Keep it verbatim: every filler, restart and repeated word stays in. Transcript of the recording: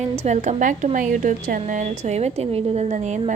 Friends, welcome back to my YouTube channel. So ಇವತ್ತಿನ ವೀಡಿಯೋದಲ್ಲಿ ನಾನು ಏನು.